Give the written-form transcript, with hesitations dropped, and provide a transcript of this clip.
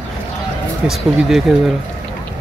इसको भी देखें ज़रा।